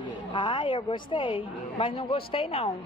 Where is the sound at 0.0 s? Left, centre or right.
Left.